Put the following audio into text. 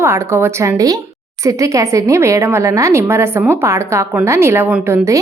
వాడుకోవచ్చండి. Citric యాసిడ్ని వేయడం వలన నిమ్మరసము పాడు కాకుండా నిలవ ఉంటుంది.